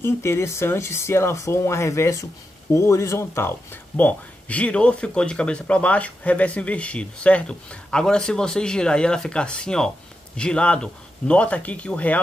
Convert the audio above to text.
Interessante se ela for um reverso horizontal. Bom, girou, ficou de cabeça para baixo, reverso invertido, certo? Agora se você girar e ela ficar assim, ó, de lado, nota aqui que o real